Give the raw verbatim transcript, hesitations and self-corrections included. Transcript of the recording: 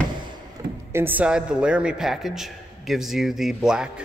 Inside, the Laramie package gives you the black